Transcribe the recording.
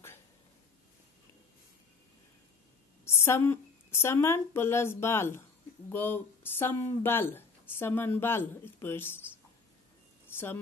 سمن پلس بل گوٚو سمبل، سمن بل، یِتھ پٲٹھۍ۔